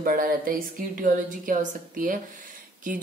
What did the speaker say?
बढ़ा रहता है। इसकी इटियोलॉजी क्या हो सकती है कि